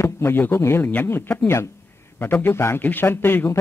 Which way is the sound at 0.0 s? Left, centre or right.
Left.